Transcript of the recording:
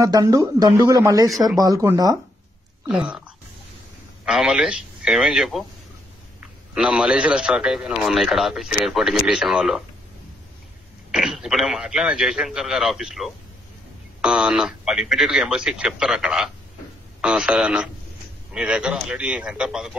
Dandugula Mallesh sir, Balkonda. Mallesh, ఏమేం చెప్పు. నా మలేషియాలో స్ట్రక్ అయిపోయినాం అన్న, ఇక్కడ office airport immigration వాళ్ళు. ఇప్పుడు నేను మాట్లాడిన జయశంకర్ గారి ఆఫీస్ లో. అన్న. వాళ్ళు ఇమీడియట్ గా ఎంబసీకి చెప్తారు అక్కడ. సరే అన్న. మీ దగ్గర ఆల్రెడీ ఎంత 11.